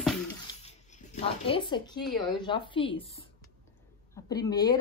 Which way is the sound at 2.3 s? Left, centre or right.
Centre.